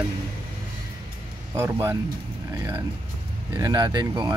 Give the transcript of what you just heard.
Urban. Ayan. Tignan natin kung